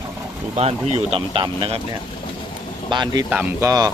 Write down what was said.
ดูบ้านที่อยู่ต่ำๆนะครับเนี่ย บ้านที่ต่ำก็